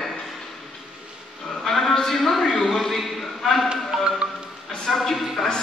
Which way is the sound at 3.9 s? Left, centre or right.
Right.